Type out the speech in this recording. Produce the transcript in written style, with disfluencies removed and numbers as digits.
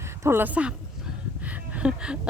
โทรศัพท์